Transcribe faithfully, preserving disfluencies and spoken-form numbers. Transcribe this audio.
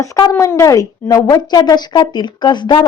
नमस्कार मंडळी, नव्वदच्या दशकातील कसदार.